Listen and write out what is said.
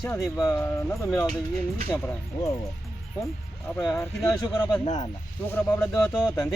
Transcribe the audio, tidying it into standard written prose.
ક્યાંથી નતો મેળવતો એ નીચે ક્યાં પર. હોવે હોવે. કોણ આપણે હરખી ના શું કરવા પાછું? ના ના. છોકરા બાપડા દહ તો ધંધે.